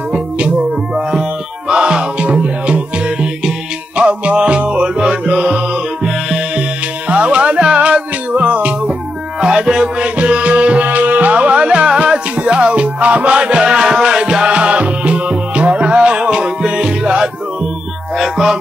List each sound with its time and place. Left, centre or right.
0.6 s music: centre
1.7 s music: right
7.1 s music: right
9.7 s music: right
18.1 s music: centre